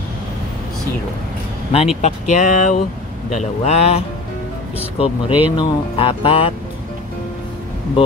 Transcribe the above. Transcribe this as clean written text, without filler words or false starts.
0. Manny Pacquiao, 2. Isko Moreno, 4.